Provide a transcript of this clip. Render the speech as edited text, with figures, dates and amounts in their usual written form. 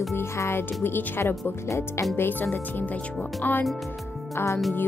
We each had a booklet, and based on the team that you were on, you